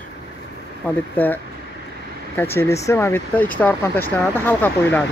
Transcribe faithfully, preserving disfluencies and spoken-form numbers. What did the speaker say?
Mana bu yerda kachelisi, mana bu yerda ikkita arqon tashlanadi, halqa qo'yiladi.